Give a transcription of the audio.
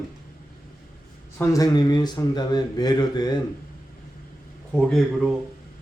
선생님이 상담에 매료된 고객으로.